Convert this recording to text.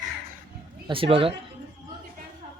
अशी बघा.